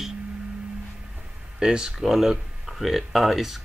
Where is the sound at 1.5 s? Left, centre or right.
Centre.